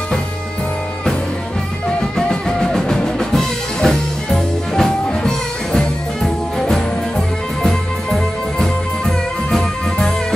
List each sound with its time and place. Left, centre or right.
1.9 s music: centre